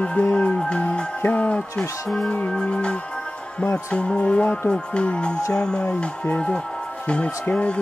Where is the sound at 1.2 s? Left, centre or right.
Left.